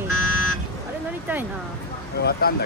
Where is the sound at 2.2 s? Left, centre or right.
Left.